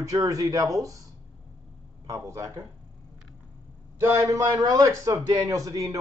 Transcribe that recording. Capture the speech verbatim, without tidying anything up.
Jersey Devils, Pavel Zacha. Diamond Mine Relics of Daniel Sedin.